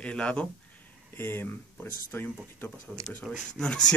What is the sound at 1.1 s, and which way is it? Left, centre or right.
Speech, left.